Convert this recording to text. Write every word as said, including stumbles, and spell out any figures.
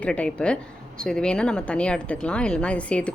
Type. So இது வேணால் நம்ம தனியாக எடுத்துக்கலாம், இல்லைனா இது சேர்த்து.